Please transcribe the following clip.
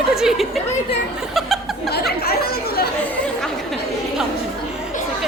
तुझी. अरे, काय झालं तुला?